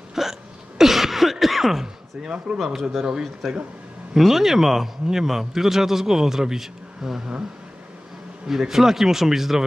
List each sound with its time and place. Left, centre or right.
0.1 s hiccup: centre
2.2 s speech: right
2.6 s speech: centre
4.3 s a man's voice: centre
8.5 s a man's voice: centre